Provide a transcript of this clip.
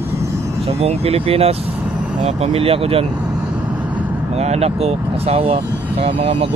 Sa buong Pilipinas, mga pamilya ko dyan, mga anak ko, asawa, saka mga magulang.